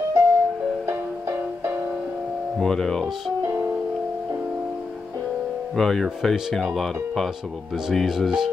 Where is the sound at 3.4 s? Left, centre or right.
Right.